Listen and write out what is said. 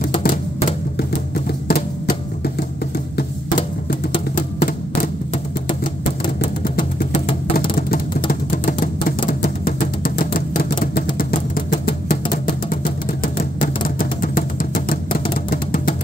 (no speech)